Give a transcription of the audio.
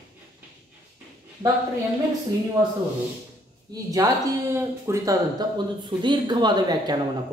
Doctor MN Srinivas ಅವರು ಈ ಜಾತಿಯ ಕುರಿತಾದಂಥ ಒಂದು ಸುದೀರ್ಘವಾದ ವ್ಯಾಖ್ಯಾನವನ್ನು.